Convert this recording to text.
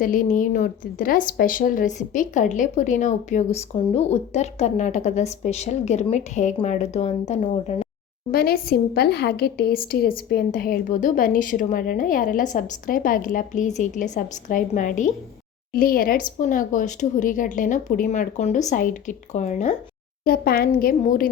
ನೀವು ನೋಡ್ತಿದ್ದೀರಾ special recipe ಕಡಲೆಪುರಿನ ಉಪಯೋಗಿಸ್ಕೊಂಡು ಉತ್ತರ ಕರ್ನಾಟಕದ ಸ್ಪೆಷಲ್ ಗಿರ್ಮಿಟ್ ಹೇಗೆ ಮಾಡೋದು ಅಂತ ನೋಡೋಣ. ತುಂಬಾ ಸಿಂಪಲ್ ಹಾಗೆ ಟೇಸ್ಟಿ ರೆಸಿಪಿ ಅಂತ ಹೇಳ್ಬೋದು. ಬನ್ನಿ ಶುರು ಮಾಡೋಣ. ಯಾರೆಲ್ಲ ಸಬ್ಸ್ಕ್ರೈಬ್ ಆಗಿಲ್ಲ, ಪ್ಲೀಸ್ ಈಗಲೇ ಸಬ್ಸ್ಕ್ರೈಬ್ ಮಾಡಿ. ಇಲ್ಲಿ 2 ಸ್ಪೂನ್ ಆಗುವಷ್ಟು ಹುರಿಗಡಲೆನ ಪುಡಿ ಮಾಡಿಕೊಂಡು ಸೈಡ್ಗೆ ಇಟ್ಕೊಳ್ಳೋಣ. ಈಗ ಪ್ಯಾನ್ಗೆ 3ರಿಂದ